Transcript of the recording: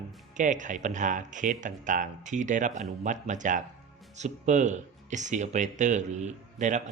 แก้ไขปัญหาเคสต่างๆ ที่ได้รับอนุมัติมาจาก Super SC Operator หรือได้รับ